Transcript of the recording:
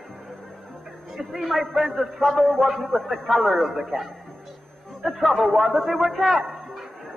You see, my friends, the trouble wasn't with the color of the cat. The trouble was that they were cats.